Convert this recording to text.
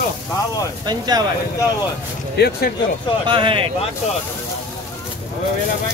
52, 55, 55, 61 કરો. 65. 65.